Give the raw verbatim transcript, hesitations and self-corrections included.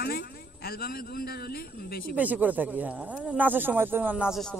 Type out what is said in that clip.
অ্যালবামে গুন্ডা রোলই বেশি বেশি করে থাকি। হ্যাঁ, নাচের সময় তো নাচের সময়।